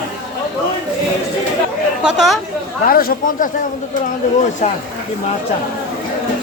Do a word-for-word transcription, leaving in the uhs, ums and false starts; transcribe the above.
কত? বারোশো পঞ্চাশ টাকা পর্যন্ত তোর আমাদের ওই চান কি মাছ চান।